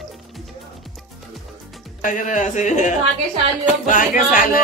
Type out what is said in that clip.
भाग्यशाली हो, भाग्यशाली।